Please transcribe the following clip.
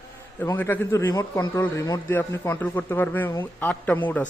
এবং এটা কিন্তু remote control, remote দিয়ে আপনি কন্ট্রোল করতে পারবেন এবং 8টা মোড আছে।